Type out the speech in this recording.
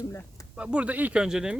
Burada ilk önceliğimiz